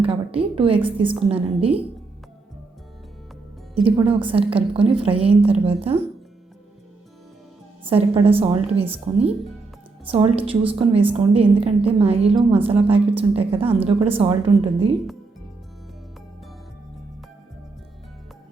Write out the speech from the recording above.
కాబట్టి 2 ఎగ్స్ తీసుకున్నానండి. ఇది కూడా ఒకసారి కలుపుకొని ఫ్రై అయిన తర్వాత సరిపడా సాల్ట్ వేసుకొని, సాల్ట్ చూసుకొని వేసుకోండి, ఎందుకంటే మ్యాగీలో మసాలా ప్యాకెట్స్ ఉంటాయి కదా, అందులో కూడా సాల్ట్ ఉంటుంది.